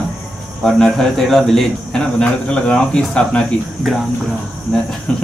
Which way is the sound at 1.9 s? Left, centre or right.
Centre.